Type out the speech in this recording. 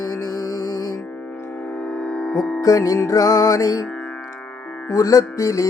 உக்க நின்றானை உலப்பிலி.